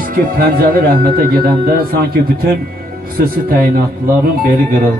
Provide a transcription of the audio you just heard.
Ki, Pəncəli rəhmətə gedəndə sanki bütün xüsusi təyinatlıların beli qırıldı.